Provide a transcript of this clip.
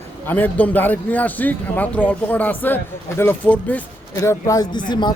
আমি একদম ডাইরেক্ট নিয়ে আসছি, মাত্র অল্প কটা আছে। এটা হলো 4 পিস, এটার প্রাইস দিচ্ছি।